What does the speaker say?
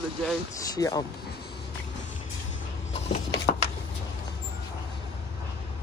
Jai Shri Ram.